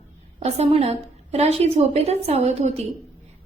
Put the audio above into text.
असं म्हणत राशी झोपेतच चावत होती.